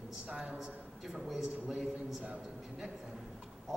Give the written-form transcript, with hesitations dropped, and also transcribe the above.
Styles, different ways to lay things out and connect them.